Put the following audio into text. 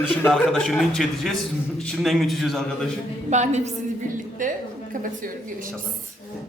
Dışında arkadaşı linç edeceğiz. İçinden geçeceğiz arkadaşı. Ben hepsini birlikte kapatıyorum. Görüşürüz.